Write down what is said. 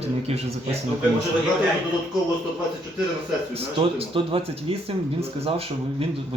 Які вже записані. Ви може Додати додатково 124 на сесію, знаєш? 100, 128 він сказав, що він.